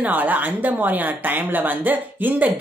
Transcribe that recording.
அதனால அந்த மாதிரியான டைம்ல வந்து இந்த